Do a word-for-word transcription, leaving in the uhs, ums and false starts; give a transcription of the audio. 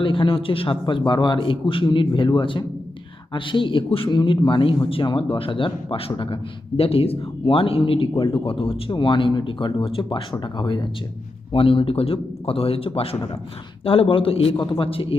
এখানে হচ্ছে সাত পাঁচ বারো আর একুশ ইউনিট ভ্যালু আছে, আর সেই একুশ ইউনিট মানেই হচ্ছে আমার দশ হাজার পাঁচশো টাকা। That is one unit equal to কত হচ্ছে? One unit equal to হচ্ছে পাঁচশো টাকা হয়ে যাচ্ছে। One unit equal to কত হয়ে যাচ্ছে? পাঁচশো টাকা। তাহলে বলো তো এ কত পাচ্ছে? এ।